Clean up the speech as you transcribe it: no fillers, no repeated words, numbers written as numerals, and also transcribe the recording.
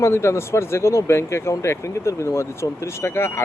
Money transfer যে কোনো bank অ্যাকাউন্টে 1 রিঙ্গিতের বিনিময়ে দিচ্ছে 29 টাকা।